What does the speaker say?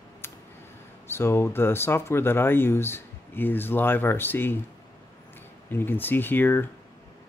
So the software that I use is LiveRC, and you can see here